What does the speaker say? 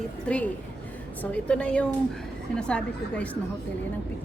3. So ito na yung sinasabi ko guys na hotel. Yan ang.